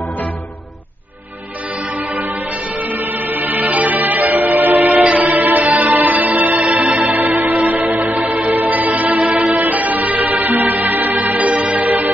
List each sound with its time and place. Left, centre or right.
2.8 s music: right